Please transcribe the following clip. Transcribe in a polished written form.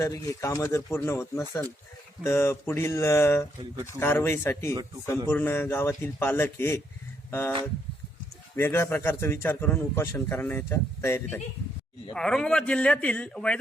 जर हे कामं जर पूर्ण होत नसेल तर पुढील कारवाईसाठी संपूर्ण गावातील पालक हे वेगळ्या प्रकारचा विचार करून उपोषण करण्याच्या तयारीत आहे. औरंगाबाद जिल्ह्यातील.